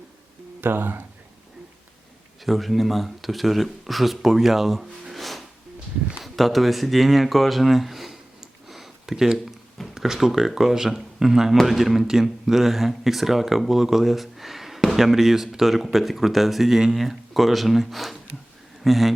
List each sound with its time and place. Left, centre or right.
0.6 s speech: right
2.4 s speech: centre
8.6 s a sound: centre
9.9 s a man's voice: centre